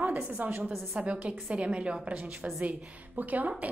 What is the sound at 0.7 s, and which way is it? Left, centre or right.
A woman's voice, right.